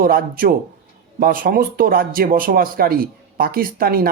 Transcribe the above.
রাজ্য বা সমস্ত রাজ্যে বসবাসকারী পাকিস্তানি।